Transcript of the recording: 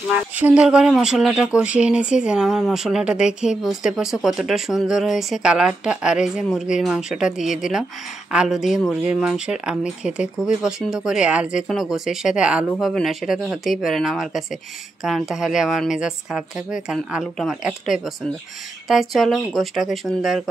সুন্দর করে মশলাটা কষিয়ে নিয়েছি, যেন আমার মশলাটা দেখেই বুঝতে পারছো কতটা সুন্দর হয়েছে কালারটা। আর এই যে মুরগির মাংসটা দিয়ে দিলাম, আলু দিয়ে মুরগির মাংসের আমি খেতে খুবই পছন্দ করি। আর যে কোনো গোছের সাথে আলু হবে না সেটা তো হতেই পারে না আমার কাছে, কারণ তাহলে আমার মেজাজ খারাপ থাকবে, কারণ আলুটা আমার এতটাই পছন্দ। তাই চলো গোশটাকে সুন্দর।